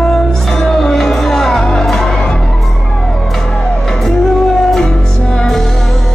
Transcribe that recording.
Still we die. Either way you turn.